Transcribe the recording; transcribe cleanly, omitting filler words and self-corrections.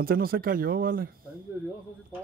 Antes no se cayó, vale. Está envidioso, sí.